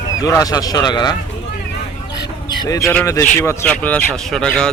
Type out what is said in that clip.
জোড়া 700 টাকা না? এই ধরনের দেশি বাচ্চা আপনারা 700 টাকা।